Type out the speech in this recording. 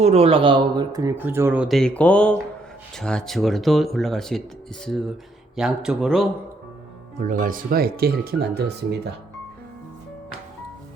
올라가는 구조로 돼 있고 좌측으로도 올라갈 수 있을 양쪽으로 올라갈 수가 있게 이렇게 만들었습니다.